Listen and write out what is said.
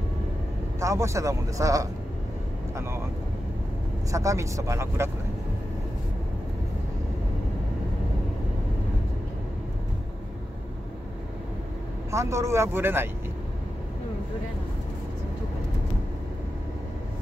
ターボ車だもんでさ、坂道とか楽々だよ。ハンドルはぶれない？うん、ぶれない。特に。